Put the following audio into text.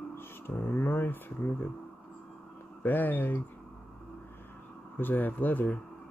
Stone knife. I can make a bag. Because I have leather.